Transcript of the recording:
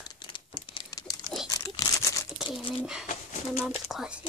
Okay, I'm in my mom's closet.